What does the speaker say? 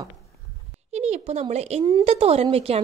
ഇനിയിപ്പോൾ നമ്മൾ എന്ത് തോരൻ വെക്കുകയാണെന്നുണ്ടെങ്കിലും.